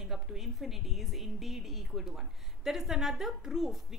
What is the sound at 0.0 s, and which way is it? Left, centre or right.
A woman's voice, centre.